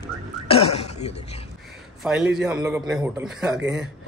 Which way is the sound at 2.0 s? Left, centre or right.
Centre.